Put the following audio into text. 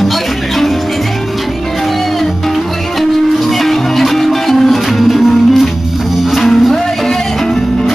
お昼飲み来てね。ありがとう。お昼飲み来てね。ありがとう。